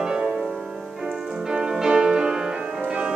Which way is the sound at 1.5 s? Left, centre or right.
Centre.